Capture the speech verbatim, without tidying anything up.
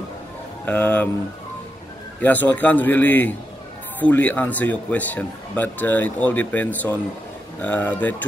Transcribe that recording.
Um, yeah, so I can't really fully answer your question, but uh, it all depends on uh, the two.